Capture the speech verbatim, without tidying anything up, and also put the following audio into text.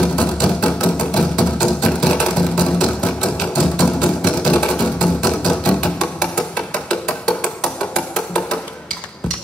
(no speech)